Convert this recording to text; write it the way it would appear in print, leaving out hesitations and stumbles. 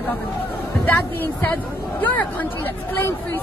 Government. But that being said, you're a country that's claimed free.